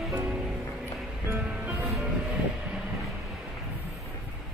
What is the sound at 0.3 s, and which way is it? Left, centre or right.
Music, right.